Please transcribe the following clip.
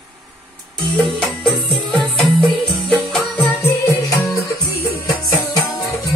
Usirlah sepi yang ada di hati selama.